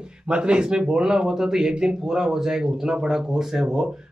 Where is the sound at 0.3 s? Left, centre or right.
Right.